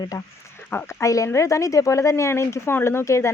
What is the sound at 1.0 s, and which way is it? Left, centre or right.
Speech, left.